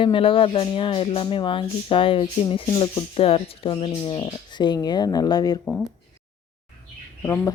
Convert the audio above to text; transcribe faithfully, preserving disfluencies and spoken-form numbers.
மிளகாய், தனியா எல்லாமே வாங்கி காய வச்சு மிஷினில் கொடுத்து அரைச்சிட்டு வந்து நீங்கள் செய்யுங்க, நல்லாவே இருக்கும். ரொம்ப.